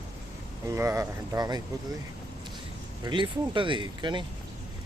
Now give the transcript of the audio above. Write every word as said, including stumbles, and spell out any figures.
మళ్ళా డౌన్ అయిపోతుంది. రిలీఫ్ ఉంటుంది కానీ.